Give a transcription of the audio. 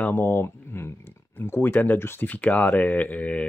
In cui tende a giustificare